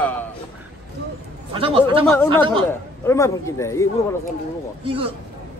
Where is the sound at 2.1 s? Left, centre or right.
Centre.